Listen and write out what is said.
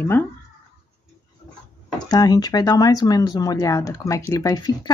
Tá? A gente vai dar mais ou menos uma olhada como é que ele vai ficar.